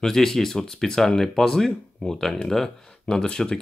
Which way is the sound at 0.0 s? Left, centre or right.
Centre.